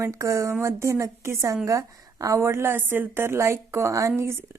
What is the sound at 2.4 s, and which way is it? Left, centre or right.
A woman's voice, right.